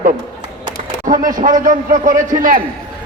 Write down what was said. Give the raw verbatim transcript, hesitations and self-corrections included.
প্রথমে ষড়যন্ত্র করেছিলেন।